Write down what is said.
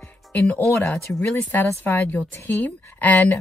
In order to really satisfy your team and